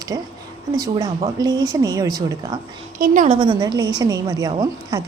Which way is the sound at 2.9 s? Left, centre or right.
Right.